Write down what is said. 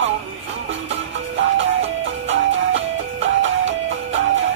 Mão no joelho.